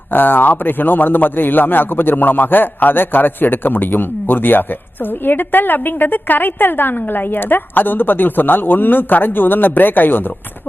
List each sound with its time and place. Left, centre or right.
0.1 s a man's voice: left